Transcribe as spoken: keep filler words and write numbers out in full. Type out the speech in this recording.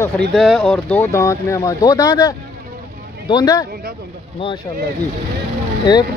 ख़रीदा है और दो दांत में हमारे दो दांत है, दोंद है माशाल्लाह जी। एक।